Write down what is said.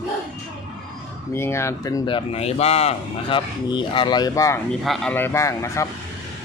มีงานเป็นแบบไหนบ้างนะครับ มีอะไรบ้าง มีพระอะไรบ้างนะครับ